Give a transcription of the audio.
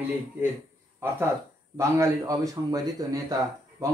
লীগের অর্থাৎ বাঙালির অবিসংবাদিত নেতা।